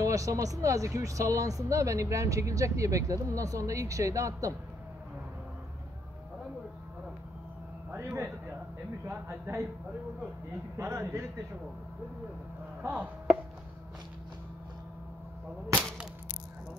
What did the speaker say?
Yavaşlamasın da az 2-3 sallansın da ben İbrahim çekilecek diye bekledim. Bundan sonra da ilk şeyde attım. Parayı vurduk ya. Emmi şu an acayip. Parayı vurdu. Para delik deşik oldu. Kalk.